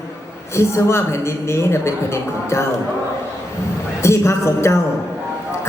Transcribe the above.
คิดซะว่าแผ่นดินนี้เนี่ยเป็นแผ่นดินของเจ้า ที่พักของเจ้า